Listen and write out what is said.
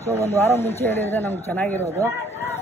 So ಒಂದು ವಾರ ಮುಂಚೆ ಹೇಳಿದರೆ ನಮ್ಗೆ ಚೆನ್ನಾಗಿರೋದು.